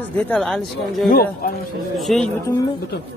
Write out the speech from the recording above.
Detal alishgan joyda. Yo'q, Suyak butunmi? Butun.